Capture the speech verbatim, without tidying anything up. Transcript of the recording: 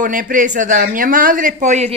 Presa da mia madre, poi.